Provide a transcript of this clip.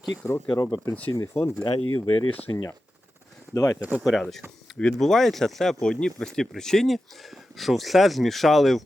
Які кроки робить пенсійний фонд для її вирішення? Давайте по порядочку. Відбувається це по одній простій причині, що все змішали в